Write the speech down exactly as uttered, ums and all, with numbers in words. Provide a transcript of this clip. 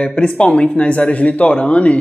Principalmente nas áreas litorâneas.